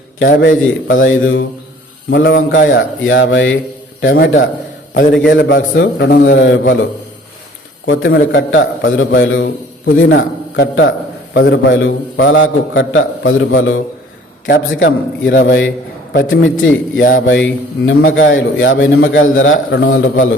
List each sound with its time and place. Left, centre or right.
0.2 s a man's voice: left
2.0 s a man's voice: left
4.9 s a man's voice: left
7.9 s a man's voice: left
17.2 s a man's voice: left